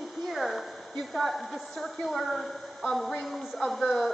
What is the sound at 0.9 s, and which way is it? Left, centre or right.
A woman's voice, centre.